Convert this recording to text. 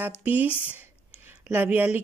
Lápiz labial.